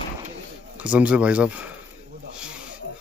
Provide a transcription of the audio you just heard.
कसम से भाई साहब।